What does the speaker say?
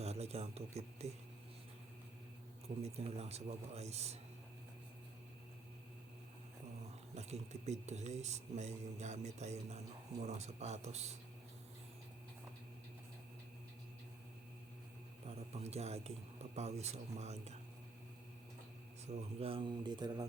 Halagang 250. Comment nyo na lang sa baba, guys. So, laking tipid to, guys. May gamit tayo na murang sapatos para pang jogging, papawis sa umaga. So hanggang dito na lang.